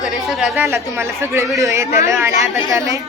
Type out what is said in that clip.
वगैरे सगळा झाला, तुम्हाला सगळे व्हिडिओ येतील. आणि आता चाललंय.